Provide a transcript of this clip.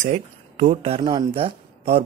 Side to turn on the power.